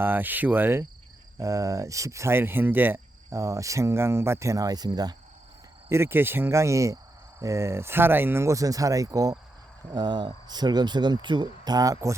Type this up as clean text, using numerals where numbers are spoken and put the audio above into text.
10월 14일 현재 생강밭에 나와 있습니다. 이렇게 생강이 살아있는 곳은 살아있고 슬금슬금 쭉 다.